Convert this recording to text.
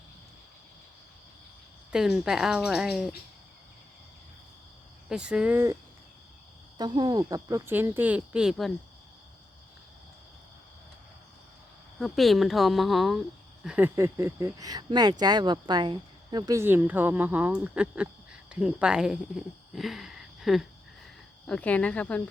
ตื่นไปเอาไอ้ ไปซื้อเต้าหู้กับลูกชิ้นตี้ปี้เปิ้น หื้อปี้มันโทรมาฮ้อง แม่ใจ๊บ่ไป หื้อปี้หยิมโทรมาฮ้อง ถึงไป โอเคนะคะเพื่อน